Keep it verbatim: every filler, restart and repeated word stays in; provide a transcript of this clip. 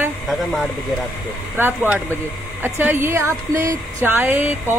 खत्म आठ बजे रात को। रात को आठ बजे। अच्छा, ये आपने चाय।